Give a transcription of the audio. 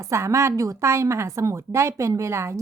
สามารถอยู่ใต้มหาสมุทรได้เป็นเวลา